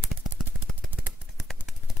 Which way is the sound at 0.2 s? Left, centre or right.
Centre.